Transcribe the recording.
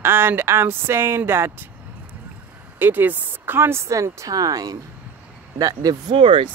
And I'm saying that it is Constantine that divorced.